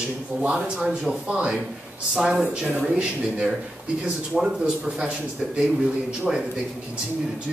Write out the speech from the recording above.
A lot of times you'll find silent generation in there because it's one of those professions that they really enjoy and that they can continue to do.